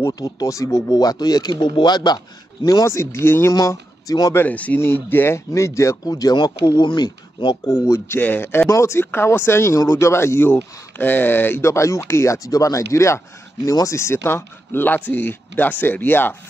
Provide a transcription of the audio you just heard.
Owó tó tọ́ sí gbogbo wa, tó yẹ kí gbogbo wa gbà, ni wọ́n sì di eyín mọ́, tí wọ́n bẹ̀rẹ̀ sí ní jẹ níjẹkújẹ. Wọ́n kówó mì, wọ́n kówó jẹ. Ẹ̀gbọ́n ó ti káwọ́ sẹ́yìn rojọ́ báyìí o. Ìjọba UK àti ìjọba Nàìjíríà ni wọ́n sì ṣetán láti dá sẹ̀ríà.